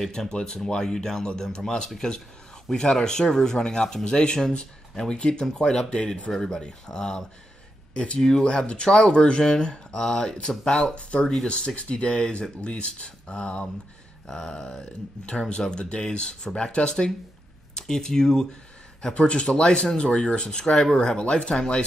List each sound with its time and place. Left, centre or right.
0.0 s speech: centre
7.9 s speech: left
14.2 s speech: centre
19.1 s speech: left